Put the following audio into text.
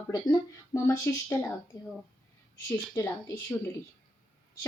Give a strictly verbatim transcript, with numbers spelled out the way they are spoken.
आवडत ना. मग मग शिष्ट लावते. हो, शिष्ट लावते, शुंडडी.